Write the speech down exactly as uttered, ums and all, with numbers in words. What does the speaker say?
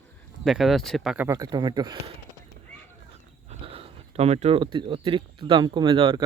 দেখা যাচ্ছে পাকা পাকা টমেটো। টমেটোর অতি অতিরিক্ত দাম কমে যাওয়ার।